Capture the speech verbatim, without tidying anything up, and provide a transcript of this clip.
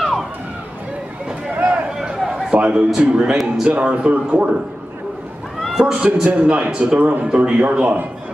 five oh two remains in our third quarter. First and ten Knights at their own thirty-yard line.